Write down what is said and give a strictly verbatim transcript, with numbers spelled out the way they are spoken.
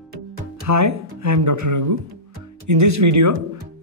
Hi, I am Doctor Raghu. In this video,